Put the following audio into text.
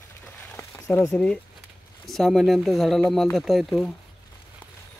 सरासरी 6 महिन्यानंतर झाडाला माल धरता येतो.